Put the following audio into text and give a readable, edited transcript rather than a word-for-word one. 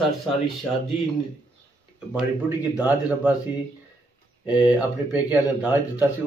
ساڑی شادی، ماڑی بڈھی کی داج لبھا سی، اپنے پیکیاں نے داج دتا سی۔